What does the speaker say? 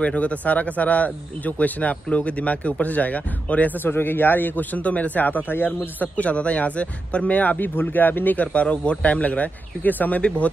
बैठोगे तो सारा का सारा जो क्वेश्चन है आप लोगों के दिमाग के ऊपर से जाएगा और ऐसा सोचोगे यार ये क्वेश्चन तो मेरे से आता था, यार मुझे सब कुछ आता था यहाँ से, पर मैं अभी भूल गया, अभी नहीं कर पा रहा हूँ, बहुत टाइम लग रहा है, क्योंकि समय भी बहुत।